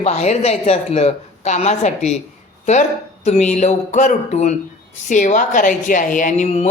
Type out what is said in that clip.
बाहेर जायचं असलं कामासाठी तर तुम्ही लवकर उठून सेवा करायची आहे आणि.